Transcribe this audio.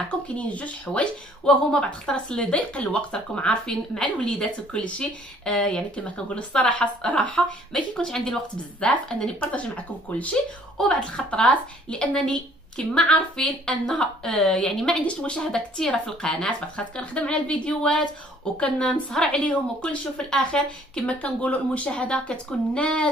معكم كاينين جوج حوايج، وهما بعض الخطرات اللي ضيق الوقت، راكم عارفين مع الوليدات وكل شيء، يعني كما كنقولوا الصراحة صراحة ما كيكونش عندي الوقت بزاف انني partager معكم كل شيء، وبعض الخطرات لأنني كما عارفين انها يعني ما عنديش مشاهده كثيرة في القناة، بعض الخطرات كنخدم على الفيديوهات وكنسهر عليهم وكل شيء، في الآخر كما كنقولوا المشاهدة كتكون.